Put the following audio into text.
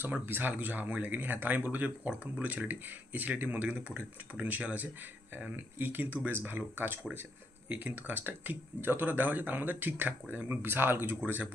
আমার বিশাল কিছু আহামরি লাগেনি। হ্যাঁ, তাই আমি বলবো যে অর্পণ বলে ছেলেটি, এই ছেলেটির মধ্যে কিন্তু পোটেনশিয়াল আছে। এই কিন্তু বেশ ভালো কাজ করেছে। এই কিন্তু কাজটা ঠিক যতটা দেওয়া হয়েছে তার মধ্যে ঠিকঠাক করেছে, বিশাল কিছু করেছে।